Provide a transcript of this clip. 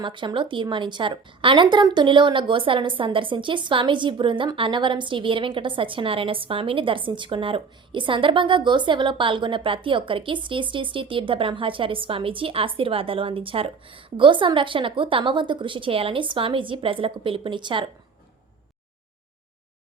సమక్షంలో తీర్మానించారు. అనంతరం తునిలో ఉన్న గోశాలను సందర్శించి స్వామీజీ బృందం అన్నవరం శ్రీ వీరవెంకట సత్యనారాయణ స్వామిని దర్శించుకున్నారు. ఈ సందర్భంగా గోసేవలో పాల్గొన్న ప్రతి ఒక్కరికి శ్రీ శ్రీ శ్రీ తీర్థ బ్రహ్మచారి స్వామీజీ ఆశీర్వాదాలు అందించారు. గో సంరక్షణకు తమ వంతు కృషి చేయాలని స్వామీజీ ప్రజలకు పిలుపునిచ్చారు.